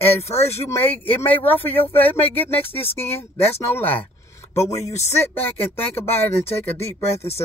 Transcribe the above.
At first, it may ruffle your face, it may get next to your skin. That's no lie. But when you sit back and think about it and take a deep breath and say,